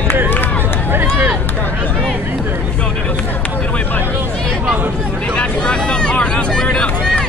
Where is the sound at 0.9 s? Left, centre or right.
Right.